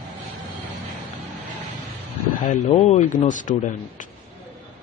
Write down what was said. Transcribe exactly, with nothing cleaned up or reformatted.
Hello IGNOU student.